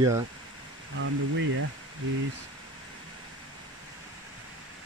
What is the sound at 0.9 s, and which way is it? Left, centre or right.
Speech, right.